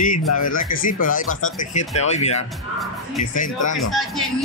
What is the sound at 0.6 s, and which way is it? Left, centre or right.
Speech, left.